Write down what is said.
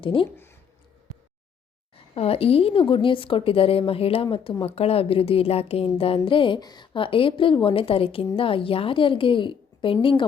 ಏನು good news ಕೊಟ್ಟಿದ್ದಾರೆ ಮಹಿಳಾ ಮತ್ತು ಮಕ್ಕಳ ಅಭಿವೃದ್ಧಿ ಇಲಾಖೆಯಿಂದ ಅಂದರೆ, ಏಪ್ರಿಲ್ 1ನೇ ತಾರೀಕಿಂದ ಯಾರ್ಯಾರಿಗೆ ಪೆಂಡಿಂಗ್.